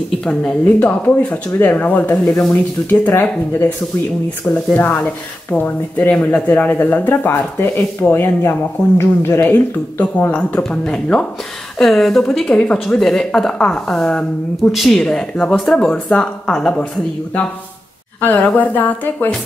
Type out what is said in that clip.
I pannelli. Dopo vi faccio vedere una volta che li abbiamo uniti tutti e tre, quindi adesso qui unisco il laterale, poi metteremo il laterale dall'altra parte e poi andiamo a congiungere il tutto con l'altro pannello. Dopodiché vi faccio vedere a cucire la vostra borsa alla borsa di juta. Allora, guardate, questo